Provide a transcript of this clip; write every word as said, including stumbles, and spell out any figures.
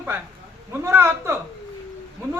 ರೂಪಾಯಿ, ಮುನ್ನೂರ ಹತ್ತು, ಮುನ್ನೂರ.